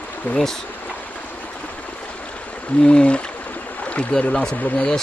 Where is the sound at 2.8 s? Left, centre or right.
Left.